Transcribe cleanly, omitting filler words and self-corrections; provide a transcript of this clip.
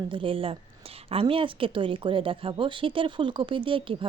আলহামদুলিল্লাহ। আমি আজকে তৈরি করে দেখাবো শীতের ফুলকপি দিয়ে কিভাবে।